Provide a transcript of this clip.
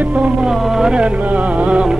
তোমার নাম।